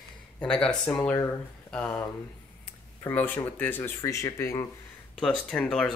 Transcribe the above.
And I got a similar promotion with this. It was free shipping plus $10